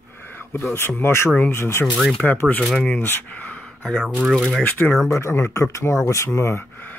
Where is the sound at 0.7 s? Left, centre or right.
Left.